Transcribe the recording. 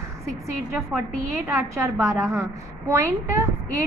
6 8 जा 48, 8 4 12, हाँ 0.8।